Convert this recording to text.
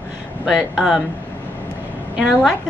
But, and I like the